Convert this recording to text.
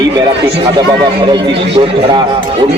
এই মেলাতে খাজা বাবা ভ্যারাইটি স্টোর ছাড়া অন্য।